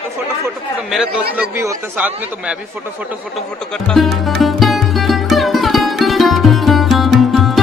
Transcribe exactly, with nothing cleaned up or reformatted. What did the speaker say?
Photo photo photo मेरे दोस्त लोग भी होते साथ में, तो मैं भी photo photo photo photo करता।